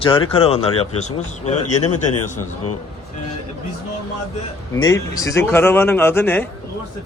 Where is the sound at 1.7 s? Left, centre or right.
Left.